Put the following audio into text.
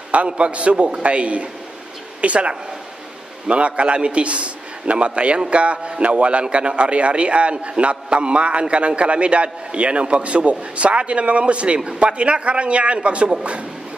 Ang pagsubok ay isa lang. Mga calamities. Namatayan ka, nawalan ka ng ari-arian, natamaan ka ng kalamidad, yan ang pagsubok. Sa atin ng mga Muslim, pati na karangyaan pagsubok.